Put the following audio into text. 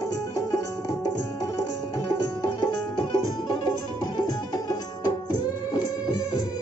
(no speech)